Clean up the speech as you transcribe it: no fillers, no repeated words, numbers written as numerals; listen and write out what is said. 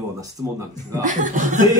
うな質問なんですが、